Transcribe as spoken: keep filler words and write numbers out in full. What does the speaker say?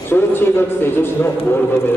小中学生女子のゴールドメダル。